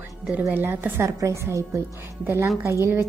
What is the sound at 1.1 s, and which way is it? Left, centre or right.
Speech, right.